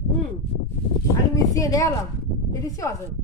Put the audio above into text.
A linguiça dela, deliciosa.